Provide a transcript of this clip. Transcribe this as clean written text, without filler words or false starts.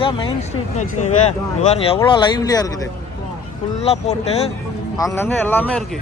Main ஸ்ட்ரீட்னு வச்சுக்கோங்க. இங்க பாருங்க எவ்வளோ லைவ்லியாக இருக்குது. ஃபுல்லாக போட்டு அங்கங்கே எல்லாமே இருக்குது.